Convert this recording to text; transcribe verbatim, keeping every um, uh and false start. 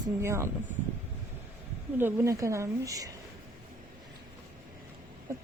Diye aldım. Bu da bu ne kadarmış? Bak.